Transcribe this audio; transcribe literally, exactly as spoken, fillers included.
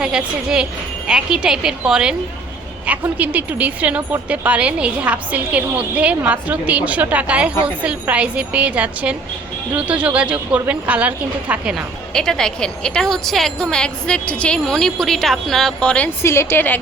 গেছে যে একই টাইপের পরেন, এখন কিন্তু একটু ডিফারেন্টও পড়তে পারেন। এই যে হাফ সিল্কের মধ্যে মাত্র তিনশো টাকায় হোলসেল প্রাইসে পেয়ে যাচ্ছেন। দ্রুত যোগাযোগ করবেন, কালার কিন্তু থাকে না। এটা দেখেন, এটা হচ্ছে একদম একজ্যাক্ট যেই মণিপুরিটা আপনারা পরেন সিলেটের।